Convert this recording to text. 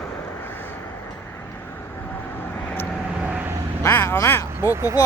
มา เอามา บุกโคโค่